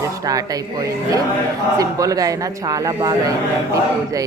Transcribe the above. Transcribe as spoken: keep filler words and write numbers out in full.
Start అయిపోయింది. సింపుల్గా అయినా చాలా బాగా అయిందండి పూజ.